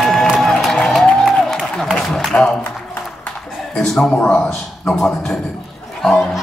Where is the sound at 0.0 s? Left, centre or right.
Centre.